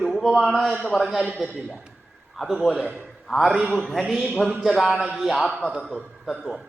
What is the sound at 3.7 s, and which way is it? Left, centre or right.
Speech, centre.